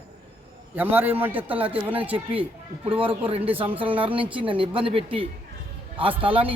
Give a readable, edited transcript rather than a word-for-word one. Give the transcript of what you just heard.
MRO ఇమ్మంటే ఇస్తాను, లేకపోతే ఇవ్వనని చెప్పి ఇప్పుడు వరకు 2 సంవత్సరాలన్నర నుంచి నన్ను ఇబ్బంది పెట్టి ఆ స్థలాన్ని.